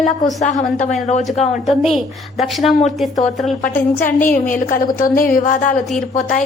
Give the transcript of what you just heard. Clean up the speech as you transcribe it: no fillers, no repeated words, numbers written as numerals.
ఉత్సాహవంతమైన రోజుగా ఉంటుంది. దక్షిణామూర్తి స్తోత్రాలు పఠించండి, మేలు కలుగుతుంది. వివాదాలు తీరిపోతాయి.